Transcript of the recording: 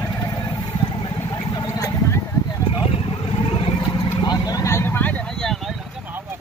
Cho nó ngay cái máy này hả, ra lại là cái một rồi.